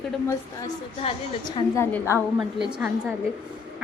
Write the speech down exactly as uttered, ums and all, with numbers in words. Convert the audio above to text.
इकडं मस्त असं झालेलं, छान झालेलं. अहो म्हटले छान झाले.